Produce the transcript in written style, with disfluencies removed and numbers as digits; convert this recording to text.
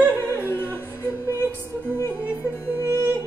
Mixed with.